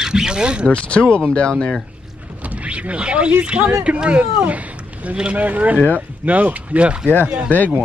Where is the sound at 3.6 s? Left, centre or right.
Right.